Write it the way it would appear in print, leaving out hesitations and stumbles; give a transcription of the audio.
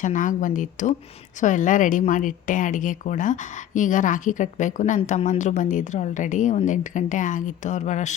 ಚೆನ್ನಾಗಿ ಬಂದಿತ್ತು. ಸೊ ಎಲ್ಲ ರೆಡಿ ಮಾಡಿಟ್ಟೆ ಅಡುಗೆ ಕೂಡ. ಈಗ ರಾಖಿ ಕಟ್ಟಬೇಕು. ನನ್ನ ತಮ್ಮಂದರು ಬಂದಿದ್ದರು ಆಲ್ರೆಡಿ, ಒಂದು 8 ಗಂಟೆ ಆಗಿತ್ತು ಅವ್ರು ಬರೋಷ್ಟು.